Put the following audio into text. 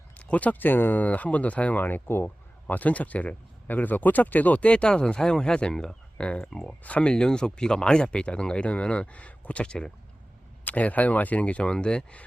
고착제는 한 번도 사용 안 했고, 전착제를. 그래서 고착제도 때에 따라서는 사용을 해야 됩니다. 뭐 3일 연속 비가 많이 잡혀 있다든가 이러면은 고착제를 사용하시는 게 좋은데,